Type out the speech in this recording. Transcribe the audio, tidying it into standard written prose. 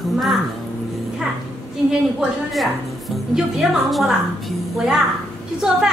妈，你看今天你过生日，你就别忙活了，我呀去做饭。